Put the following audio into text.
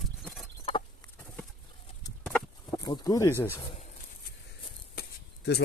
Und gut ist es. Das